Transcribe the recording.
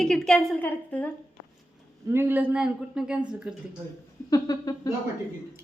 Ticket cancel करायचं तुझं? निघलंच नाही आणि कुठनं कॅन्सल करते? जाऊ का तिकीट?